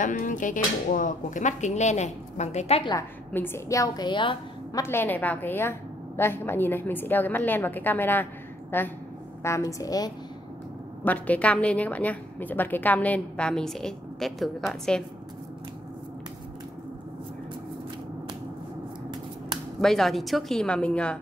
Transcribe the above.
Cái bộ của cái mắt kính len này bằng cái cách là mình sẽ đeo cái mắt len này vào cái đây các bạn nhìn này, mình sẽ đeo cái mắt len vào cái camera đây và mình sẽ bật cái cam lên nhé các bạn nhé. Mình sẽ bật cái cam lên và mình sẽ test thử cho các bạn xem. Bây giờ thì trước khi mà mình